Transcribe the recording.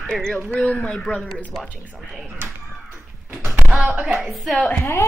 Area room. My brother is watching something. Okay, so hey.